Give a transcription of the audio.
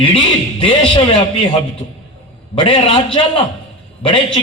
ಇಡೀ ದೇಶವ್ಯಾಪಿ ಹಬ್ಬಿತು. ಬಡೇ ರಾಜ್ಯ ಅಲ್ಲ, ಬಡೇ.